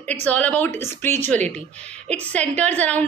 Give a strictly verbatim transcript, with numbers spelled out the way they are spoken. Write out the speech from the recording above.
It's all about spirituality. It centers around.